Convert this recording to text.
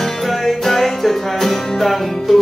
ใครไหนจะทันตั้งตัว